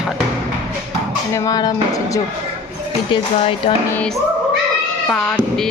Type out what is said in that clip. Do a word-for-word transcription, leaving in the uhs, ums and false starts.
અને માં રમે છે. જો, હિતેશભાઈ, તનીષ, પાર્થ.